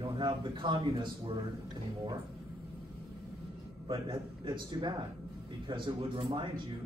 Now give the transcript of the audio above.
Don't have the communist word anymore, but it's too bad because it would remind you.